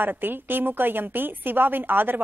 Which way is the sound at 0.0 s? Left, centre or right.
Right.